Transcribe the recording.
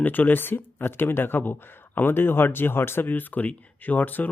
চলে এসেছি। আজকে আমি দেখাবো আমাদের যে হোয়াটসঅ্যাপ ইউজ করি সেই হোয়াটসঅ্যাপের।